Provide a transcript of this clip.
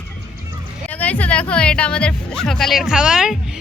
Guys দেখো, এটা আমাদের সকালের খাবার।